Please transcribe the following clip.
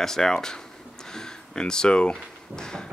Out. And so